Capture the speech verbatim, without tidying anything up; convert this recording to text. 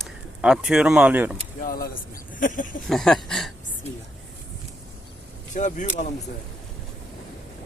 Atıyorum, alıyorum. Ya Allah kısmet. Bismillah. İnşallah büyük alın bu sefer.